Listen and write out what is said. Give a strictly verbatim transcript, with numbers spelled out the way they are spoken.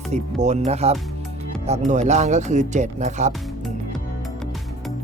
สิบ บนนะครับ หลักหน่วยล่างก็คือ เจ็ด นะครับ